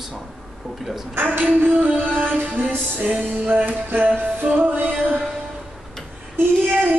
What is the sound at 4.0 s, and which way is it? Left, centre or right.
Music, right.